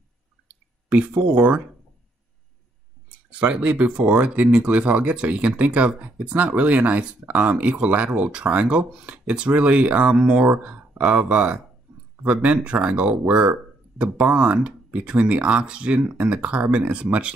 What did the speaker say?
slightly before the nucleophile gets there. You can think of, it's not really a nice equilateral triangle. It's really more of a bent triangle where the bond between the oxygen and the carbon is much